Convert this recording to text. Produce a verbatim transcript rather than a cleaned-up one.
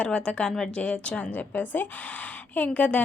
తర్వాత కన్వర్ట్ చేయొచ్చు అని చెప్పేసి. ఇంకా.